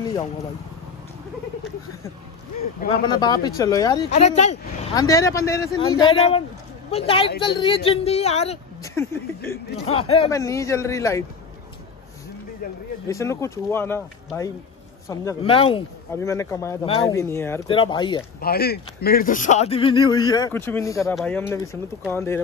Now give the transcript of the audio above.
नहीं जाऊंगा भाई, मैं अपना बाप ही चलो यार। अरे चल, अंधेरे पंधेरे से नहीं अंधेरे लाइट जल रही है जिंदी यार। अबे नहीं जल रही लाइट, जिंदी जल रही है। इसने कुछ हुआ ना भाई, समझा मैं हूँ। अभी मैंने कमाया धमाया भी नहीं है यार। तेरा भाई है भाई, मेरी तो शादी भी नहीं हुई है, कुछ भी नहीं करा भाई हमने। विष्णु तू कहाँ दे रहा?